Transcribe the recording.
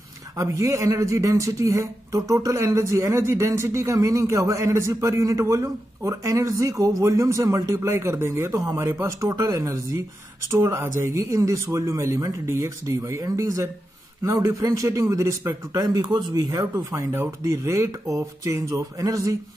अब ये energy density है, तो total energy, energy density का मीनिंग क्या हुआ, energy per unit volume, और एनर्जी को वॉल्यूम से मल्टीप्लाई कर देंगे तो हमारे पास total energy store आ जाएगी in this volume element dx, dy and dz। Now differentiating with respect to time, because we have to find out the rate of change of energy।